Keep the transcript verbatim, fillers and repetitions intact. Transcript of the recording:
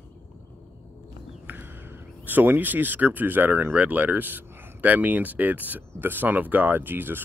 So when you see scriptures that are in red letters, that means it's the Son of God, Jesus.